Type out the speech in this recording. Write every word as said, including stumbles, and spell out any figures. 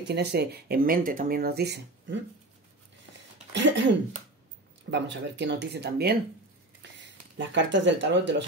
Tienes en mente, también nos dice. ¿Mm? Vamos a ver qué nos dice también las cartas del tarot de los